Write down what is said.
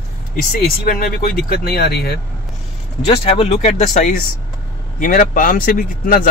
इससे AC vent में भी कोई दिक्कत नहीं आ रही है। Just have a look at the size. ये मेरा पाम से भी कितना।